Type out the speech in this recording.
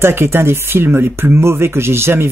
Attack est un des films les plus mauvais que j'ai jamais